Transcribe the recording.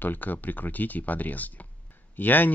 Только прикрутить и подрезать. Я не